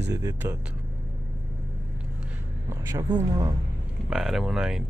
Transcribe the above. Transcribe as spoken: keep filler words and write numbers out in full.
De tot. Și acum merem înainte.